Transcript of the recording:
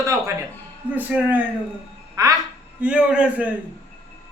दवाखान्यात? दुसरं नाही नको. हा. एवढंच आहे.